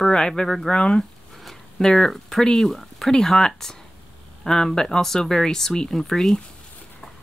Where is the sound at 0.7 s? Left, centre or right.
Centre.